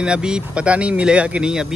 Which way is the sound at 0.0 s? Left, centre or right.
Centre.